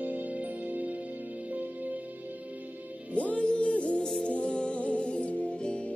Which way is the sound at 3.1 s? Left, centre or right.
Left.